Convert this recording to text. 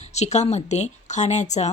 चिकामध्ये खाण्याचा.